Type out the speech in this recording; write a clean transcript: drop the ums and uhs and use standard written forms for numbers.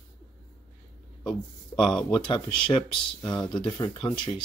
What type of ships the different countries.